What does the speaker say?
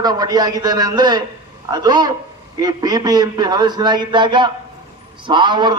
ಒಡೆಯಾಗಿದ್ದಾನೆ ಅಂದ್ರೆ ಅದು ಈ ಬಿಬಿಎಂಪಿ ಸದಸ್ಯನಾಗಿದ್ದಾಗ.